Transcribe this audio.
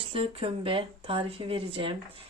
Kömbe tarifi vereceğim.